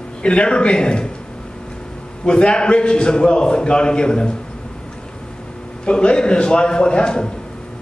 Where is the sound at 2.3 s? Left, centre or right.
Left.